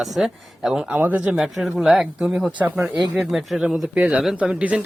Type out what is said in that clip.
আছে এবং আমাদের যে ম্যাটেরিয়ালগুলো একদমই হচ্ছে আপনার এ গ্রেড ম্যাটেরিয়ালের মধ্যে পেয়ে যাবেন। তো আমি ডিজাইন।